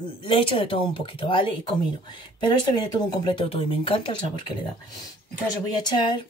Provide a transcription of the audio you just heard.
Le he hecho de todo un poquito, ¿vale? Y comino. Pero esto viene todo un completo todo y me encanta el sabor que le da. Entonces voy a echar.